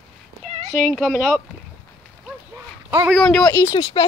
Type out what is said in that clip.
Scene coming up. Aren't we going to do an Easter special?